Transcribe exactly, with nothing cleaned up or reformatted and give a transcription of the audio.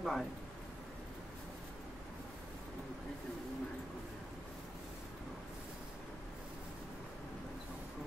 Bảy. Sáu.